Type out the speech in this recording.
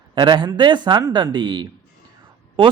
رہندے سن ڈنڈی۔